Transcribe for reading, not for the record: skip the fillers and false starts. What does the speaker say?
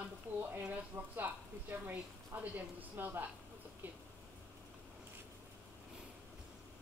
Before anyone else rocks up, because generally other devils will smell that. What's up, kid?